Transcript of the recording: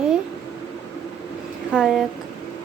हा एक.